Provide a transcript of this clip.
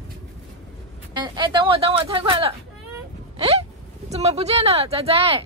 哎，等我，等我，太快了！哎，怎么不见了，仔仔？